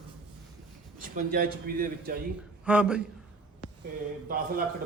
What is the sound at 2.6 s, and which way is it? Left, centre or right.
Speech, centre.